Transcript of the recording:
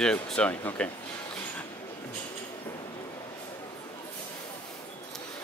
Sorry, okay.